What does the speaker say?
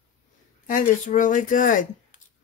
That is really good.